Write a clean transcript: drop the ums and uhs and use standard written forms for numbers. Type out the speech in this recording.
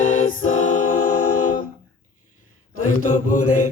Той, хто буде.